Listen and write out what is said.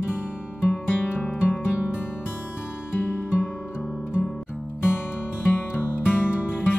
(no speech)